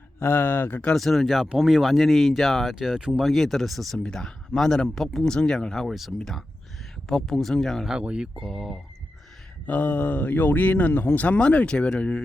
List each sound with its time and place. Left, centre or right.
0.2 s speech: left
0.9 s speech: centre
7.9 s speech: centre
9.6 s speech: left